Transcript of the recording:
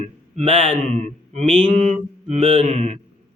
Men, min, mün.